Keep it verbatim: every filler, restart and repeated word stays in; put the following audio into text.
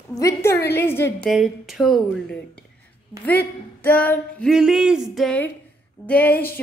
With the release date, they told it. With the release date, they